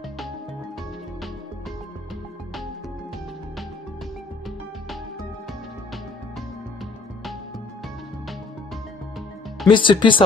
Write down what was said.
Mr. Pis.